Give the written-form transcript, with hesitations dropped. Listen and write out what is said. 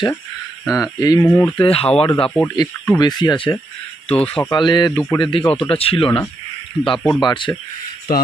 এই মুহূর্তে হাওয়ার দাপট একটু বেশি আছে, তো সকালে দুপুরের দিকে অতটা ছিল না, দাপট বাড়ছে। তো।